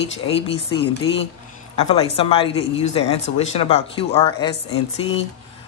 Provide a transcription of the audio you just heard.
H, A, B, C, and D. I feel like somebody didn't use their intuition about Q, R, S, and T.